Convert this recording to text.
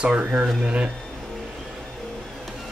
Start here in a minute.